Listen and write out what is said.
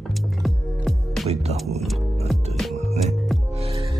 こういった風になっておりますね。